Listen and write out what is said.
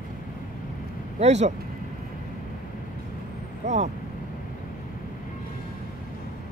Razor. Come.